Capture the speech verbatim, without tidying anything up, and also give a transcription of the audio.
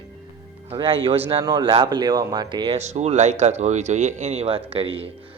હવે આ યોજનાનો લાભ લેવા માટે શું લાયકાત હોવી જોઈએ એની વાત કરીએ.